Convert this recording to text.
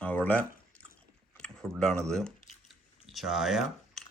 അവിടെ ഫുഡാണിത്. ചായ.